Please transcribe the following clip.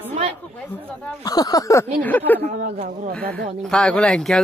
Thai ko la kia.